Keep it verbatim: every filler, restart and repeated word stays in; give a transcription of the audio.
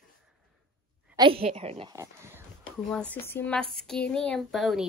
I hit her in the head. Who wants to see my skinny and bony?